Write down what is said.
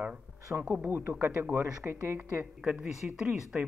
Sunku būtų kategoriškai teigti, kad visi trys tai.